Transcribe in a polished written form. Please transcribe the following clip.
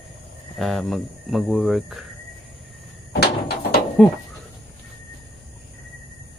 Mag-work. Huh.